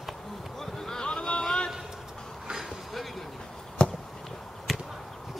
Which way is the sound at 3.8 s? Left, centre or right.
Left.